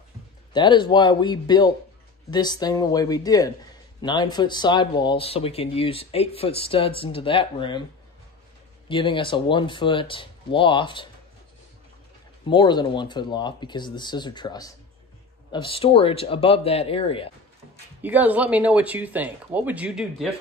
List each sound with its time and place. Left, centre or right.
0.5 s speech: centre
8.8 s speech: centre
12.4 s speech: centre
18.0 s speech: centre